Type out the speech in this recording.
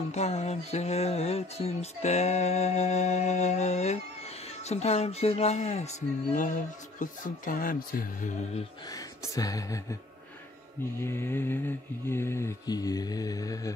Sometimes it hurts instead. Sometimes it lasts and loves, but sometimes it hurts instead. Yeah, yeah, yeah.